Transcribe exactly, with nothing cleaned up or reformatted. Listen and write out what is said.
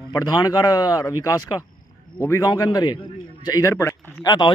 प्रधान का विकास का वो भी गांव के अंदर ही है। अच्छा इधर पड़ा है।